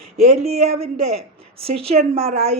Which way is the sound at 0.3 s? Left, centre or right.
Right.